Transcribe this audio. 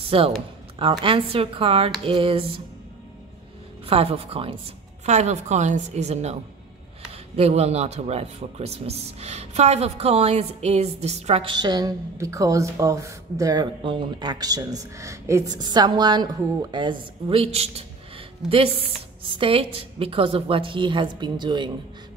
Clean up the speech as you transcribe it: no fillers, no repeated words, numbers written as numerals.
So our answer card is Five of Coins. Five of Coins is a no. They will not arrive for Christmas. Five of Coins is destruction because of their own actions. It's someone who has reached this state because of what he has been doing.